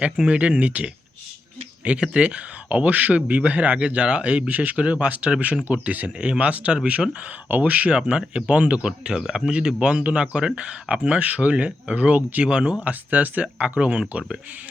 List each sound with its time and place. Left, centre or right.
0.0 s speech: right
6.1 s speech: right